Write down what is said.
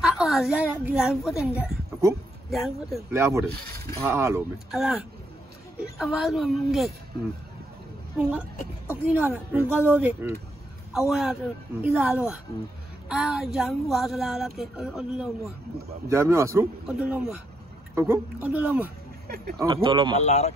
A wa jami foten de. Kum? Jami foten. Le a foten. Ha lo me. Ala. Awa no ngeec. O kiinona ɗum galode a woya to ilalowa a jami wasolala ke odoloma. Jami was kum? Odoloma. Kum? Odoloma. Atoloma.